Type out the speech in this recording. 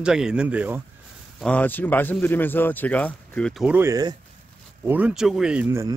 현장에 있는데요. 지금 말씀드리면서 제가 그 도로에 오른쪽에 있는